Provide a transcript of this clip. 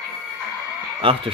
Ach du.